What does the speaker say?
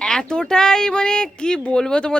এতটাই মানে কি বলবো তোমার।